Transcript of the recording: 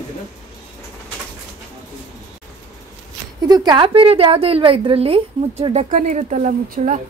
ಇದು ಕ್ಯಾಪ್ ಇರೋದು ಯಾವುದೂ ಇಲ್ವಾ ಇದರಲ್ಲಿ? ಮುಚ್ಚು ಡಕ್ಕನ್ ಇರುತ್ತಲ್ಲ ಮುಚ್ಚಳ.